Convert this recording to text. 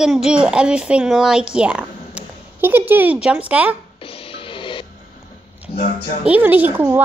Can do everything like, yeah. He could do jump scare. Even he could.